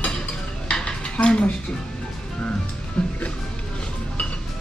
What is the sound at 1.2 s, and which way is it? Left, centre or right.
Speech, left.